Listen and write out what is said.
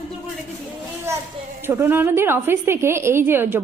ছোট ননদের অফিস থেকে এই যে।